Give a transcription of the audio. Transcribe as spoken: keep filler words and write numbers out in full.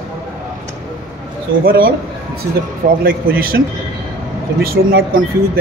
So overall, this is the frog-like position. So we should not confuse.